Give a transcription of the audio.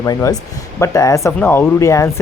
Mind voice. But as of now அவருடைய answer.